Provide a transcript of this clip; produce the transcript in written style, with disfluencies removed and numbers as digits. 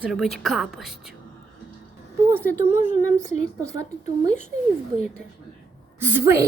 Зробить капость. Босе, то може нам слід позвати ту мишу і вбити? Зви!